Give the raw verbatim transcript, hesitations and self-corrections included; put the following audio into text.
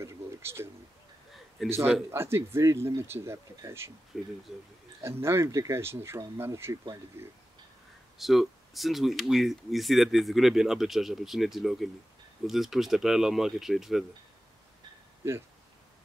External. So And it's not I, I think very limited application Very limited application. And no implications from a monetary point of view. So since we, we, we see that there's going to be an arbitrage opportunity locally, will this push the parallel market rate further? Yes.